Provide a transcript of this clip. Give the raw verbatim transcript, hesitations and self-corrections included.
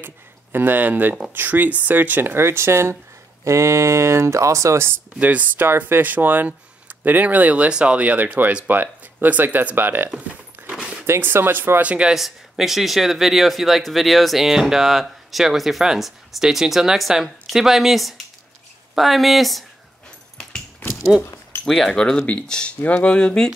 And then the Treat Search and Urchin. And also there's Starfish one. They didn't really list all the other toys, but it looks like that's about it. Thanks so much for watching, guys. Make sure you share the video if you like the videos, and uh, share it with your friends. Stay tuned till next time. See you, bye, Meese. Bye, Meese. Ooh, we gotta go to the beach. You wanna go to the beach?